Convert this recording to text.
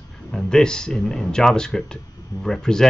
And this in JavaScript represents